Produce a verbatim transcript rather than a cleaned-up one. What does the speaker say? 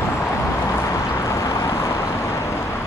(no speech)